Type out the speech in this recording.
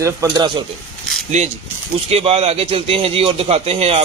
सिर्फ 1500 रुपये। ले जी, उसके बाद आगे चलते हैं जी और दिखाते हैं।